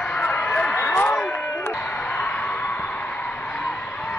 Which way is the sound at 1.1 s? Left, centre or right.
Left.